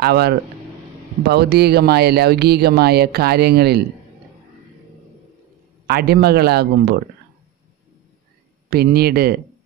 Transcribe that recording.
അവർ ഭൗതികമായ ലൗകികമായ കാര്യങ്ങളിൽ അടിമകളാകുമ്പോൾ പിന്നീട്.